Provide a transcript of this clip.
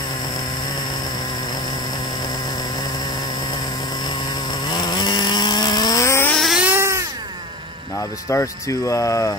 Now if it starts to